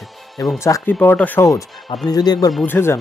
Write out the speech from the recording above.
এবং চাকরি পাওয়াটা সহজ। আপনি যদি একবার বুঝে যান।